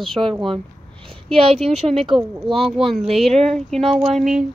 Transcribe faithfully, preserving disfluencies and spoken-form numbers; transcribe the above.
A short one. Yeah, I think we should make a long one later. You know what I mean?